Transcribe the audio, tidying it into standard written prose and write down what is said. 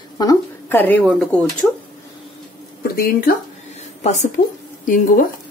మనం కర్రీ వండుకోవచ్చు. ఇప్పుడు దీంట్లో పసుపు, ఇంగువ.